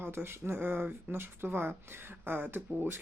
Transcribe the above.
Багато на що впливає. Типу,